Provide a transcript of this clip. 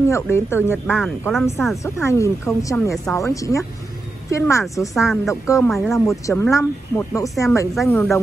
Hiệu đến từ Nhật Bản, có năm sản xuất 2006 anh chị nhé. Phiên bản số sàn, động cơ máy là 1.5, một mẫu xe mệnh danh là đồng.